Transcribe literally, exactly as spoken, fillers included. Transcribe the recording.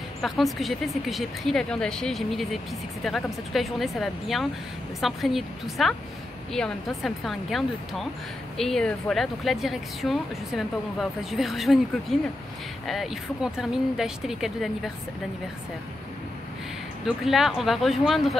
Par contre, ce que j'ai fait, c'est que j'ai pris la viande hachée, j'ai mis les épices, et cetera. Comme ça, toute la journée, ça va bien s'imprégner de tout ça. Et en même temps, ça me fait un gain de temps. Et euh, voilà, donc la direction, je sais même pas où on va. Enfin, je vais rejoindre une copine. Euh, il faut qu'on termine d'acheter les cadeaux d'anniversaire. Donc là, on va rejoindre